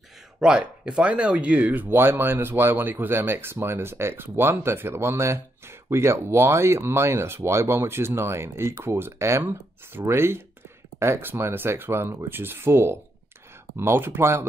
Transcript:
Right, if I now use y minus y1 equals mx minus x1, don't forget the 1 there, we get y minus y1, which is 9, equals m, 3, x minus x1, which is 4. Multiply out the